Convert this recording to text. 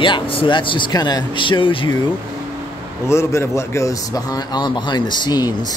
Yeah, so that's just kind of shows you a little bit of what goes on behind the scenes.